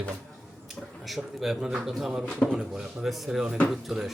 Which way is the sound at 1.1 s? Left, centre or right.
Centre.